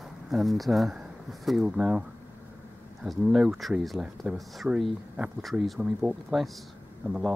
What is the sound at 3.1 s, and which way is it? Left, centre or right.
Speech, centre.